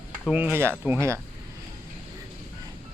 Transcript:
ถุงขยะถุงขยะ